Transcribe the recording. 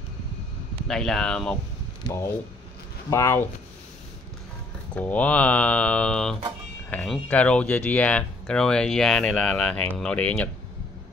Đây là một bộ bao của hãng Carrozzeria. Carrozzeria này là hàng nội địa Nhật.